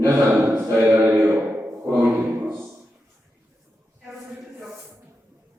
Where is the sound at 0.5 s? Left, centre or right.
Right.